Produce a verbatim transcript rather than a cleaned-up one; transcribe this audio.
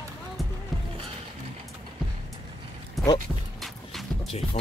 Oh, J.